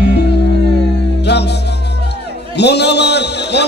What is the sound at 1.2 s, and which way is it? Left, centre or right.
Music, left.